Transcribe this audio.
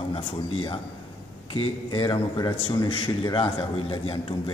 Una follia, che era un'operazione scellerata quella di Antonveneta.